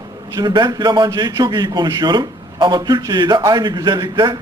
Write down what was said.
Şimdi ben Flamancayı çok iyi konuşuyorum ama Türkçeyi de aynı güzellikte.